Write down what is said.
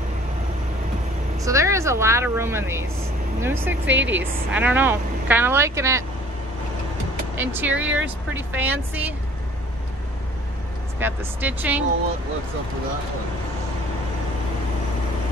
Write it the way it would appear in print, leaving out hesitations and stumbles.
So there is a lot of room in these new 680s. I don't know, kind of liking it. Interior is pretty fancy. It's got the stitching. Well, what's up with that one?